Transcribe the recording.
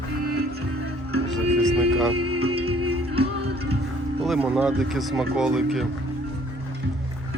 Захисника. Лимонадики, смаколики.